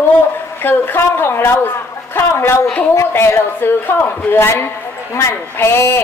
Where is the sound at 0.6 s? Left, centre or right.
Left.